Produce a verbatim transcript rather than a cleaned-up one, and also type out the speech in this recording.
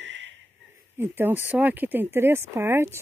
Então, só aqui tem três partes.